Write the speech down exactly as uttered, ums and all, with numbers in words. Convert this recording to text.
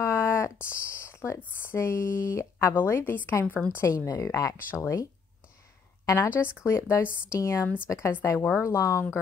Let's see, I believe these came from Temu actually. And I just clipped those stems because they were longer.